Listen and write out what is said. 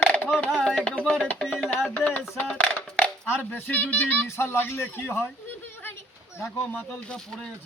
থোড়া একবার পিলা দে স্যার। আর বেশি যদি নেশা লাগলে কি হয় দেখো, মাতালটা পড়ে গেছে।